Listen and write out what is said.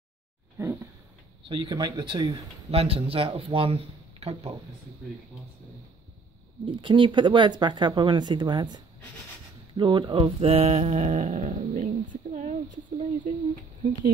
Okay. So you can make the two lanterns out of one Coke bottle. This is really classy. Can you put the words back up? I want to see the words. Lord of the Rings. Look at that. It's amazing. Thank you.